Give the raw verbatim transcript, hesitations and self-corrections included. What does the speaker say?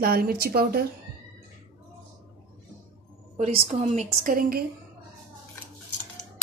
लाल मिर्ची पाउडर और इसको हम मिक्स करेंगे।